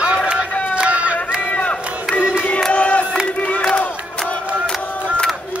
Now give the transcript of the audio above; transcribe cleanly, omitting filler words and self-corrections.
حركة شعبية سلمية سلمية.